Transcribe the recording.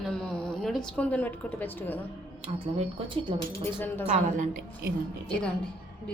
మనము నూడిల్స్ స్పూన్తో పెట్టుకుంటే బెస్ట్ కదా. అట్లా పెట్టుకోవచ్చు, ఇట్లా పెట్టుకోవచ్చు. Different. కావాలంటే. ఇదండి. ఇదండి.